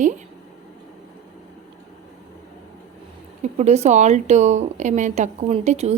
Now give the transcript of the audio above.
ఇప్పుడు సాల్ట్ ఏమైనా తక్కువ ఉంటే చూసి.